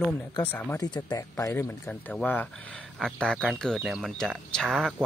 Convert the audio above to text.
ร่มเนี่ยก็สามารถที่จะแตกไปได้เหมือนกัน แต่ว่าอัตราการเกิดเนี่ยมันจะช้ากว่า